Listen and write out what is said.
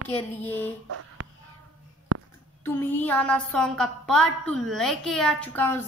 के लिए तुम ही आना सॉन्ग का पार्ट 2 लेके आ चुका हूँ।